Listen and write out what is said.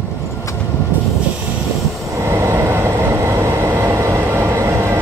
(no speech)